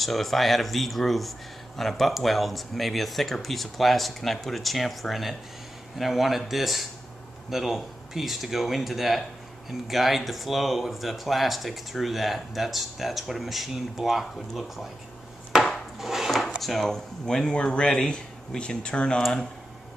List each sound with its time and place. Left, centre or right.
0.0 s speech: centre
16.0 s dishes: centre
16.5 s speech: centre
17.3 s speech: centre